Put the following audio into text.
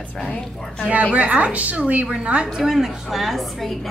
Right? Yeah, we're not doing the class right now.